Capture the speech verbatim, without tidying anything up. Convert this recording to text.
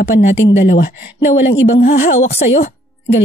Natin dalawa na walang ibang hahawak sa'yo.